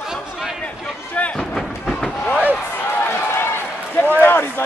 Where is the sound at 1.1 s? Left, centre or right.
Left.